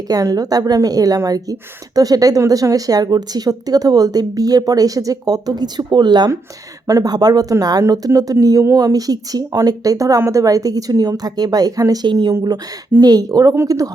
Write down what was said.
ডেকে আনলো, তারপরে আমি এলাম আর কি। তো সেটাই তোমাদের সঙ্গে শেয়ার করছি। সত্যি কথা বলতে বিয়ের পর এসে যে কত কিছু করলাম মানে ভাবার মতো না। আর নতুন নতুন নিয়মও আমি শিখছি অনেকটাই। ধরো আমাদের বাড়িতে কিছু নিয়ম থাকে বা এখানে সেই নিয়মগুলো নেই, ওরকম কিন্তু।